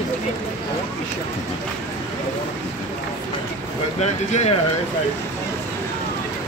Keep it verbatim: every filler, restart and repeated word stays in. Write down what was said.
But that, yeah, it's like.